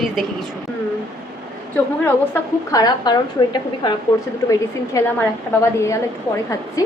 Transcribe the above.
দেখি কিছু। চোখ মুখের অবস্থা খুব খারাপ, কারণ শরীরটা খুবই খারাপ করছে। দুটো মেডিসিন খেলাম আর একটা বাবা দিয়ে গেল, একটু পরে খাচ্ছি।